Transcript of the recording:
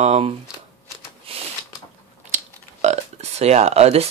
So yeah, this